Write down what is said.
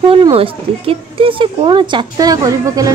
ଫୁଲ୍ ମସ୍ତି। କେତେ ସେ କ'ଣ ଚାତରା କରି ପକେଇଲାଣି।